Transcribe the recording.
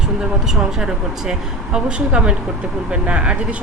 সুন্দর মতো সংসারও করছে। অবশ্যই কমেন্ট করতে ভুলবেন না। আর যদি